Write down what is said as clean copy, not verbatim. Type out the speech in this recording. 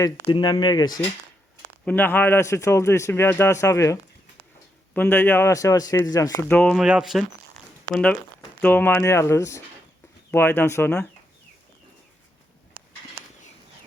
Dinlenmeye geçti. Bunda hala süt olduğu için biraz daha savuyor. Bunda yavaş yavaş şey diyeceğim. Şu doğumu yapsın. Bunda doğumhaneye alırız. Bu aydan sonra.